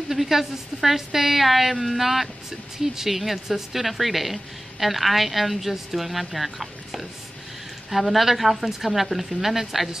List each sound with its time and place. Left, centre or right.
0.1 s a woman's voice: centre